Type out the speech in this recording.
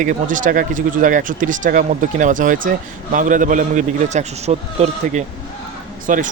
থেকে 25 টাকা, কিছু কিছু জায়গায় 130 টাকার মধ্যে কিনা বেচা হয়েছে। মাগুরাতে ব্রয়লার মুরগি বিক্রি হচ্ছে 170 থেকে, সরি।